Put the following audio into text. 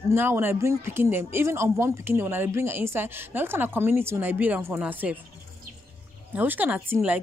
Now wuna bring pikin dem, even unborn pikin dem, wuna dey bring am inside. Na which kind of community wuna build am for wuna sef? Na which kind of thing, like?